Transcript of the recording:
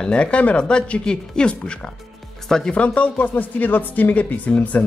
Камера, датчики и вспышка. Кстати, фронталку оснастили 20-мегапиксельным сенсором.